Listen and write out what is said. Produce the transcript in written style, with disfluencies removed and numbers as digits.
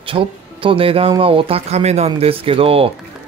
ちょっと値段はお高めなんですけど、